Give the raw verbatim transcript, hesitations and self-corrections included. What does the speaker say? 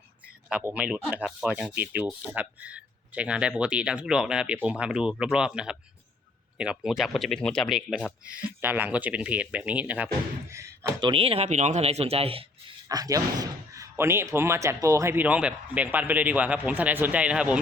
ครับผมไม่หลุดนะครับ ก็ยังติดอยู่นะครับ ใช้งานได้ปกติดังทุกดอกนะครับเดี๋ยวผมพามาดูรอบๆนะครับ นี่ครับหูจับก็จะเป็นหูจับเหล็กนะครับ ด้านหลังก็จะเป็นเพจแบบนี้นะครับผม อ่ะตัวนี้นะครับพี่น้องท่านไหนสนใจ อ่ะเดี๋ยว วันนี้ผมมาจัดโปรให้พี่น้องแบบแบ่งปันไปเลยดีกว่าครับผมท่านไหนสนใจนะครับผม